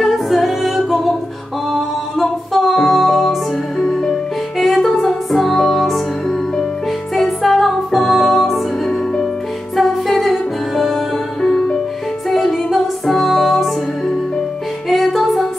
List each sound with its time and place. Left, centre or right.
0.0 s music: centre
3.8 s music: left
4.1 s music: centre
7.2 s music: centre
11.4 s music: centre
12.6 s music: centre
14.9 s music: centre